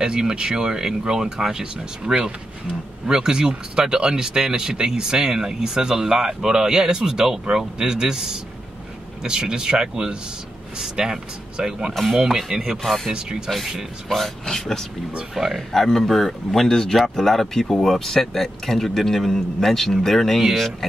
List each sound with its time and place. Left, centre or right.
0.0 s speech: centre
11.9 s speech: centre
12.2 s speech: centre
12.8 s speech: centre
15.3 s speech: centre
15.7 s speech: centre